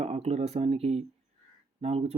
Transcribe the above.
ఆకుల రసానికి 4.